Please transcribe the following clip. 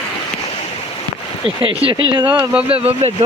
એટલે બબે બબે.